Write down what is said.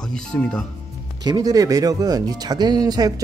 있습니다. 개미들의 매력은 이 작은 사육장.